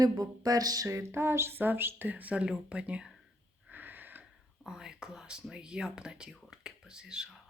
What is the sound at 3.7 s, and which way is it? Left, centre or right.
Wheeze, right.